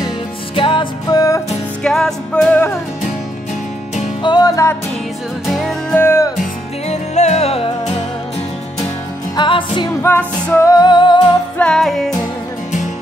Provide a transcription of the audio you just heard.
The skies above, the skies above. All I need's a little love, a little love. I see my soul flying.